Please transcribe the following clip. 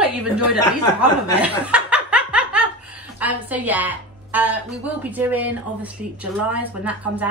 Like you've enjoyed at least half of it. So yeah, we will be doing obviously July's when that comes out.